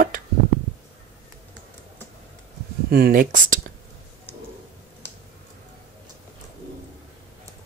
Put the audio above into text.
Next.